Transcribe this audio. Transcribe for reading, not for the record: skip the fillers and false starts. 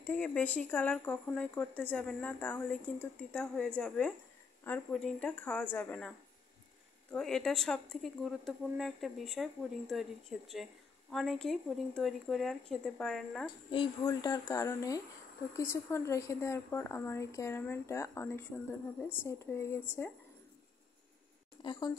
থেকে বেশি কালার কখনোই করতে যাবেন না, তাহলে কিন্তু তিতা হয়ে যাবে আর পুডিংটা খাওয়া যাবে না। তো এটা সব থেকে গুরুত্বপূর্ণ একটা বিষয় পুডিং তৈরির ক্ষেত্রে। অনেকেই পুডিং তৈরি করে আর খেতে পারেন না এই ভুলটার কারণে। তো কিছুক্ষণ রেখে দেওয়ার পর আমার এই ক্যারামেলটা অনেক সুন্দরভাবে সেট হয়ে গেছে। এখন।